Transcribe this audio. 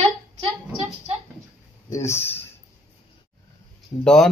ଚଲ, ଚଲ, ଚଲ। ଇସ୍। ଡନ୍।